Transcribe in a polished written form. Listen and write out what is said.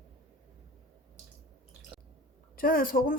저는 소금.